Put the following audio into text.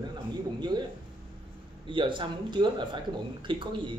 Nó nằm dưới bụng dưới á. Bây giờ sao muốn chứa là phải cái bụng khi có cái gì.